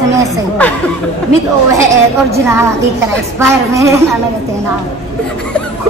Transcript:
Samaysay mid oo waxay ahayd original aan dhihi karaa, Spiderman anaga teena.